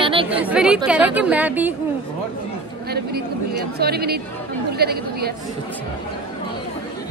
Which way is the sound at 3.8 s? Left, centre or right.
Right.